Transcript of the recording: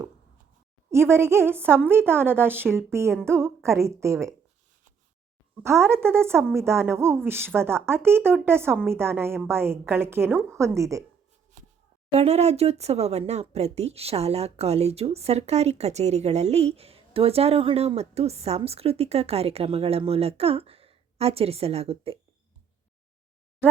ಇವರಿಗೆ ಸಂವಿಧಾನದ ಶಿಲ್ಪಿ ಎಂದು ಕರೆಯುತ್ತೇವೆ. ಭಾರತದ ಸಂವಿಧಾನವು ವಿಶ್ವದ ಅತಿ ದೊಡ್ಡ ಸಂವಿಧಾನ ಎಂಬ ಹೆಗ್ಗಳಿಕೆಯನ್ನು ಹೊಂದಿದೆ. ಗಣರಾಜ್ಯೋತ್ಸವವನ್ನು ಪ್ರತಿ ಶಾಲಾ, ಕಾಲೇಜು, ಸರ್ಕಾರಿ ಕಚೇರಿಗಳಲ್ಲಿ ಧ್ವಜಾರೋಹಣ ಮತ್ತು ಸಾಂಸ್ಕೃತಿಕ ಕಾರ್ಯಕ್ರಮಗಳ ಮೂಲಕ ಆಚರಿಸಲಾಗುತ್ತೆ.